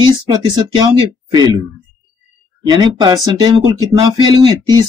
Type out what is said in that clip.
30% क्या होंगे, फेल हुए। यानी परसेंटेज में कुल कितना फेल हुए, 30।